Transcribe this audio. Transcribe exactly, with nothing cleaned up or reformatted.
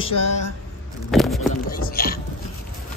Siya. Tignan ko lang, guys.